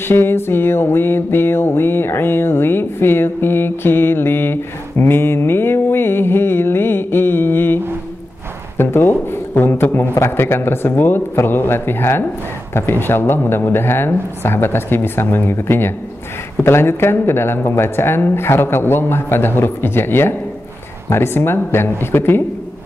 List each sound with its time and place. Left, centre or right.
0.1 s mantra: left
8.7 s speech: left